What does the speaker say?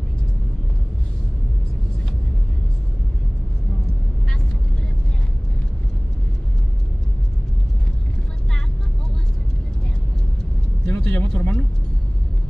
A sombra dela. O fantasma ou a sombra dela. ¿Ya no te llamó tu hermano?